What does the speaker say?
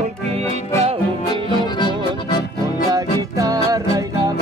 Polquita, un milongón, con la guitarra y la